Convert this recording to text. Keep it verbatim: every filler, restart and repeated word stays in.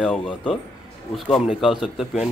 होगा तो उसको हम निकाल सकते हैं। पेन।